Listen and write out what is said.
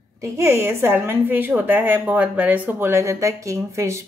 ठीक है, ये सैल्मन फिश होता है बहुत बड़ा, इसको बोला जाता है किंग फिश।